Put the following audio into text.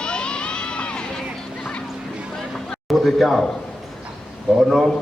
พุทธเจ้า ขอน้อม